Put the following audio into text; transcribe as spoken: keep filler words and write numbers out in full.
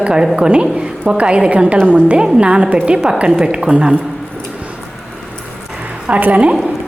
కడుక్కొని ఒక ఐదు గంటల ముందే నానబెట్టి పక్కన పెట్టుకున్నాను. అట్లనే.